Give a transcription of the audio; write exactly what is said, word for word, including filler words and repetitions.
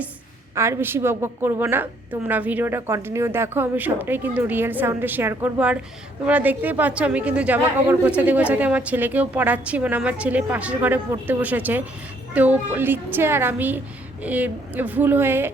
আর বেশি বকবক করবো না, তোমরা ভিডিওটা কন্টিনিউ দেখো, আমি সবটাই কিন্তু রিয়েল সাউন্ডে শেয়ার করবো। আর তোমরা দেখতেই পাচ্ছ আমি কিন্তু জামা কাপড় গোছাতে গোছাতে আমার ছেলেকেও পড়াচ্ছি, মানে আমার ছেলে পাশের ঘরে পড়তে বসেছে, তো লিখছে আর আমি ভুল হয়ে।